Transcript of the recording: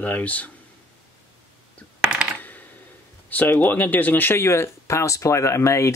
Those. So what I'm going to do is I'm going to show you a power supply that I made.